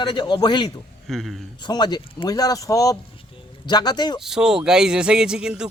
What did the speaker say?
যে অবহেলিত সমাজে মহিলারা সব জায়গাতেই। সো গাইজ, এসে গেছি কিন্তু।